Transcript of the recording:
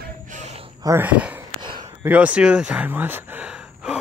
All right, we go see what the time was.